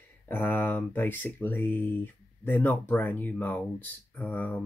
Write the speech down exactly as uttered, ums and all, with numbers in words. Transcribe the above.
Um, basically, they're not brand new molds. Um,